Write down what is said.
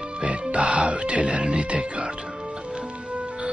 Ve daha ötelerini de gördüm.